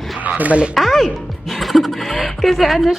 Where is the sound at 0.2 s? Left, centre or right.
Right.